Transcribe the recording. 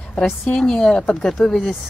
Растения подготовились.